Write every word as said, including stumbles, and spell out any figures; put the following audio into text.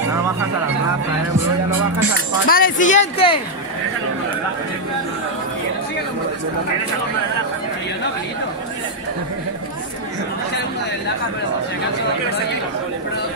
Ya no bajas a la plaza, eh, bro. Ya no bajas al patio. Vale, siguiente.